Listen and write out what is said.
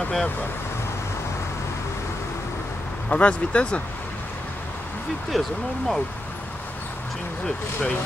A tăiat calea. Aveați viteză? Viteză, normal. 50, 60.